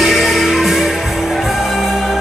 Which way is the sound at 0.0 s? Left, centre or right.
Centre.